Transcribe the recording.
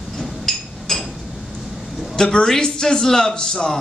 The Barista's Love Song.